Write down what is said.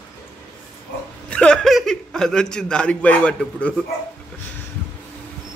అది వచ్చింది, దానికి భయపడ్డ ఇప్పుడు.